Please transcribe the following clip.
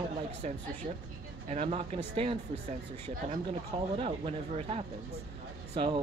Like censorship, and I'm not going to stand for censorship, and I'm going to call it out whenever it happens. So.